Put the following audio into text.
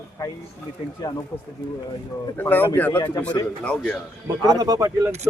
काही नेत्यांची अनुपस्थिती नाव घ्या ना तुम्ही याच्यामध्ये सरळ, नाव घ्या. मकरंद पाटीलांचं.